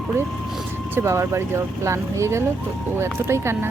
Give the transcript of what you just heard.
করে সে বাবার বাড়ি যাওয়ার প্ল্যান হয়ে গেল। তো ও এতটাই কান্না।